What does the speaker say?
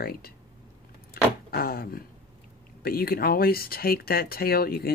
But you can always take that tail, you can